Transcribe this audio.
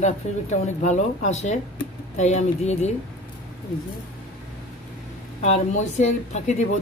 ফেব্রিকটা অনেক ভালো আসে, তাই আমি দিয়ে দিই। এই যে। আর মরিচের ফাঁকি দিব।